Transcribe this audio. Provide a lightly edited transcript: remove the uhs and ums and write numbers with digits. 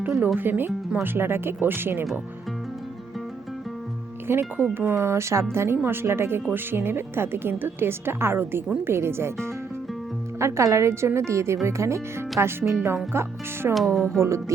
একটু লো ফ্লেমে মশলাটাকে কষিয়ে নেব। এখানে খুব সাবধানেই মশলাটাকে কষিয়ে নেবে, তাতে কিন্তু টেস্টটা আরও দ্বিগুণ বেড়ে যায়। আর কালারের জন্য দিয়ে দেবো এখানে কাশ্মীর লঙ্কা, হলুদ।